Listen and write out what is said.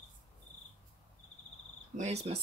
Where's my